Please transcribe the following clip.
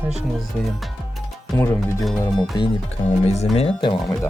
Karşınızdayım. Umarım videolarımı beğenip kanalımı izlemeye devam edersiniz.